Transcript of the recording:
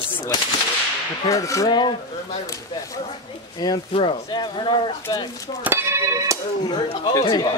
Prepare to throw. And throw. Sam, earn our respect. Okay.